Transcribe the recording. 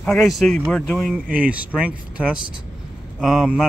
Hi guys, today we're doing a strength test. Not